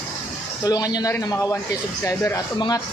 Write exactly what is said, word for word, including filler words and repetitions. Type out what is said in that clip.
Tulungan nyo na rin na maka one K subscriber at umangat.